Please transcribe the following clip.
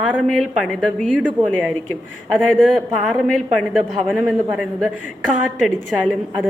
പാറമേൽ പണിത വീട് പോലെയായിരിക്കും. അതായത് പാറമേൽ പണിത ഭവനം എന്ന് പറയുന്നത് കാറ്റടിച്ചാലും അത്